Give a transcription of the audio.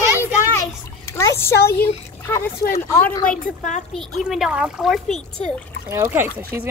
Hey, you guys, let's show you how to swim all the way to 5 feet, even though I'm 4 feet 2. Okay, so she's